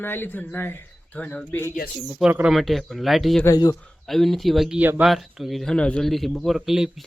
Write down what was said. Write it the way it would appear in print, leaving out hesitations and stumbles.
નાઈ લીધું, નાય ધોઈને હવે બેસી ગયા છીએ બપોર કરવા માટે. પણ લાઇટ જે કાંઈ જો આવી નથી, વાગી ગયા 12. તો કીધું હે ને જલ્દીથી બપોર કરી લઈ.